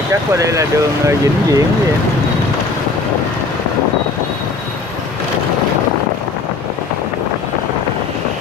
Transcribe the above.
Chắc qua đây là đường vĩnh viễn vậy.